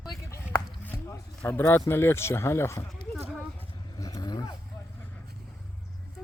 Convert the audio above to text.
Обратно легче, ага, Леха? Ага.